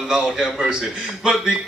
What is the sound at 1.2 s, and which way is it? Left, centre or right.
Speech, centre.